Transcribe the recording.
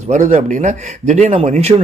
வருது அப்படின்னா திடீர்னு நம்ம இன்சூரன்ஸ்.